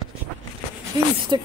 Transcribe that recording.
These stick.